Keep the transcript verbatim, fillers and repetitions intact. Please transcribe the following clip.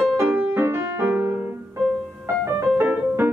(no speech)